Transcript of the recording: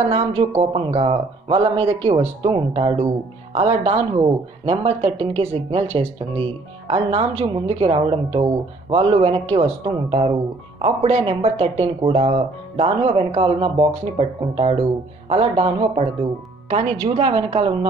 నామ్జు కోపంగా వాళ్ళ మీదకి వస్తూ ఉంటాడు. అలా డాన్హో నెంబర్ 13కి సిగ్నల్ చేస్తుంది. అండ్ నామ్జు ముందుకి రావడంతో వాళ్ళు వెనక్కి వస్తూ ఉంటారు. అప్పుడే నెంబర్ 13 కూడా డాన్హో వెనకాలన్న బాక్స్ని పట్టుకుంటాడు. అలా డాన్హో పడదు. కానీ జూదా వెనకాల ఉన్న